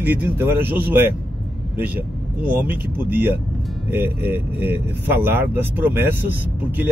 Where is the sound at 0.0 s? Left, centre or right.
Centre.